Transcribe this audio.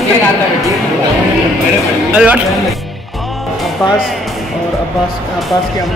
अरे अब्बास और अब्बास के।